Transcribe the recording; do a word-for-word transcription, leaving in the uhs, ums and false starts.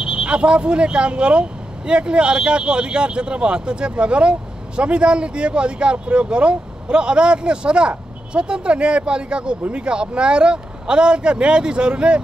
आफू आफूले काम गरौँ, एकले अर्काको अधिकार क्षेत्रमा हस्तक्षेप नगरौँ, संविधानले दिएको अधिकार प्रयोग गरौँ र अदालतले सदा स्वतन्त्र न्यायपालिकाको भूमिका अपनाएर अदालतका न्यायाधीशहरूले।